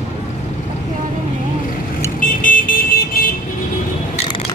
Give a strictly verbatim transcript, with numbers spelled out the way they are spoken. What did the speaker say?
पक्के वाले नहीं है।